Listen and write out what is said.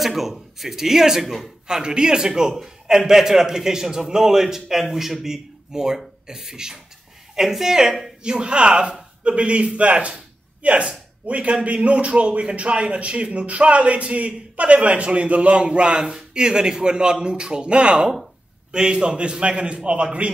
Ago, 50 years ago, 100 years ago, and better applications of knowledge, and we should be more efficient. And there you have the belief that, yes, we can be neutral, we can try and achieve neutrality, but eventually in the long run, even if we're not neutral now, based on this mechanism of agreement.